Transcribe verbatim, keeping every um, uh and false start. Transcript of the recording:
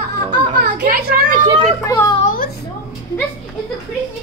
Uh, uh, uh, can I try the creepy clothes? No. This is the creepy.